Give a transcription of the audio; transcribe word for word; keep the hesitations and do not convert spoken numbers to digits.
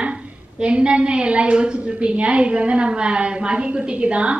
என்னன்னு எல்லாம் யோசிச்சுட்டு இருப்பீங்க. இது வந்து நம்ம மகிக்குட்டிக்கு தான்.